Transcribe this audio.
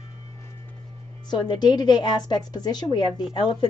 So in the day-to-day aspects position, we have the Elephant.